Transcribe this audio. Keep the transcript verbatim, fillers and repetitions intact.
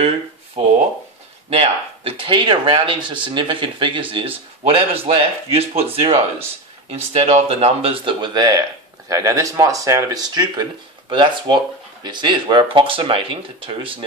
Two, four. Now, the key to rounding to significant figures is whatever's left, you just put zeros instead of the numbers that were there. Okay, now this might sound a bit stupid, but that's what this is. We're approximating to two significant